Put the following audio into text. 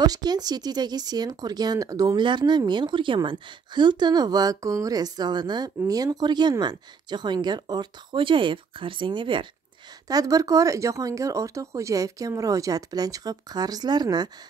Toshkent City'dagi sen qurgan domlarni men qurganman. Hilton va Kongress zalini men qurganman. Jahongir Ortiqxo'jayev, qarzingni ber. Tadbirkor Jahongir Ortiqxo'jayevga murojaat bilan chiqib, qarzlarni